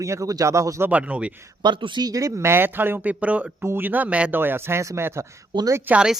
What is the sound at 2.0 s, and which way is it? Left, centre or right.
Speech, right.